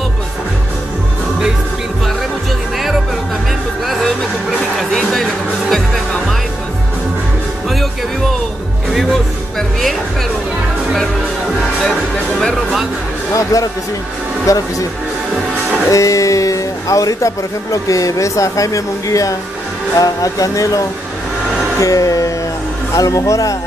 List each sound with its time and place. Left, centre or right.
3.8 s music: centre
9.6 s music: centre
12.4 s music: centre
13.3 s music: left
14.4 s speech: left
15.9 s speech: left
20.0 s music: left